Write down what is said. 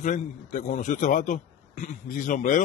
Te conoció este vato, sin sombrero.